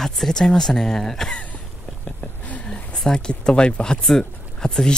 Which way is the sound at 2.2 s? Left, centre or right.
Left.